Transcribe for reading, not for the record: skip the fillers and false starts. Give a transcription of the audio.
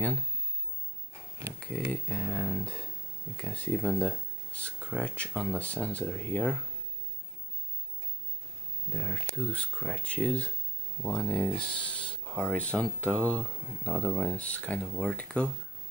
Again. Okay, and you can see even the scratch on the sensor here. There are two scratches. One is horizontal, the other one is kind of vertical.